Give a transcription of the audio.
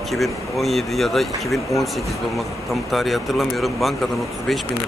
2017 ya da 2018'de olması, tam tarihi hatırlamıyorum. Bankadan 35 bin lira.